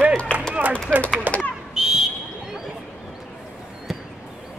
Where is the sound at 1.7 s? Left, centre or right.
Centre.